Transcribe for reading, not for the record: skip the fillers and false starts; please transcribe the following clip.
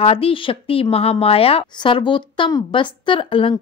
आदि शक्ति महामाया सर्वोत्तम वस्त्र।